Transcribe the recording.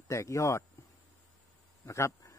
แตกยอด นะครับ